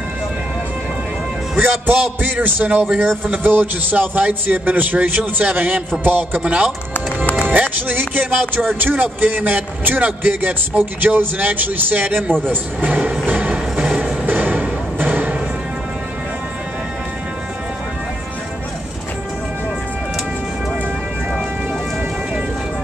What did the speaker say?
We got Paul Peterson over here from the Village of South Heights, the administration. Let's have a hand for Paul coming out. Actually, he came out to our tune-up gig at Smokey Joe's and actually sat in with us.